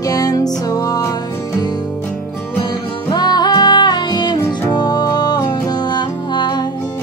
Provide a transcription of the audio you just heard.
Again, so are you. When the lions roar, the lions.